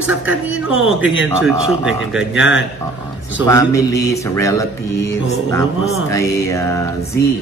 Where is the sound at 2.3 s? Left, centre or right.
Left.